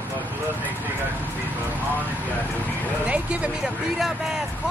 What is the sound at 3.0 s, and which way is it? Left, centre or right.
Speech, centre.